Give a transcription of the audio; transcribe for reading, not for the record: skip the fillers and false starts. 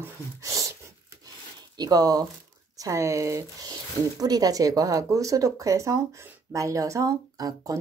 이거 잘 뿌리 다 제거하고 소독해서 말려서.